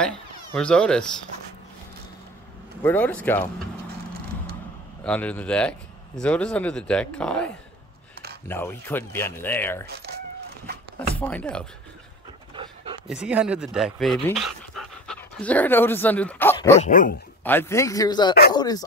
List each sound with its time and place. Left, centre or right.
0.6 s speech: centre
2.8 s speech: centre
5.0 s speech: centre
9.8 s coin: right
11.1 s speech: centre
12.5 s dog: centre
13.1 s speech: centre
16.8 s dog: left
17.4 s speech: centre